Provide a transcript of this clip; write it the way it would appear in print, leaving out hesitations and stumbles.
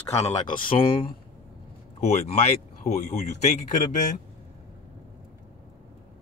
Kind of like assume who you think it could have been.